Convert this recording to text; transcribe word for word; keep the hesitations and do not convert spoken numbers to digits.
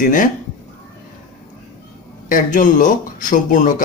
দিনে একজন লোক সম্পূর্ণ।